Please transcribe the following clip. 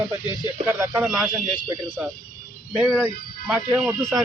చేసి ఎక్కడిదక్కడ నాశనం చేసి పెట్టారు సార్. మేము మాకేం వద్దు సార్.